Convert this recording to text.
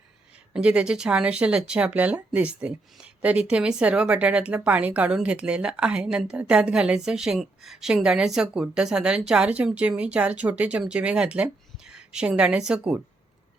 म्हणजे त्याचे छान असे लच्छे आपल्याला दिसतील. तर इथे मी सर्व बटाट्यातलं पाणी काढून घेतलेलं आहे. नंतर त्यात घालायचं शेंगदाण्याचं कूट. तर साधारण 4 चमचे मी, 4 छोटे चमचे मी घातले शेंगदाण्याचं कूट.